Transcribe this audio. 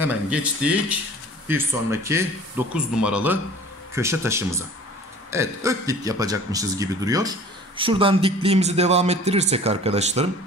Hemen geçtik bir sonraki 9 numaralı köşe taşımıza. Evet, öklit yapacakmışız gibi duruyor. Şuradan dikliğimizi devam ettirirsek arkadaşlarım.